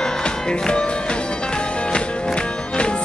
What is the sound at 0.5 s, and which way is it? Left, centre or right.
Music, left.